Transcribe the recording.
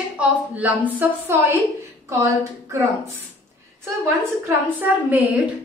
Of lumps of soil called crumbs. So once crumbs are made,